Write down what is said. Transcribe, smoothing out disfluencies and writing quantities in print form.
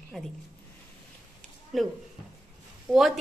అది నువ్వు. ఓ.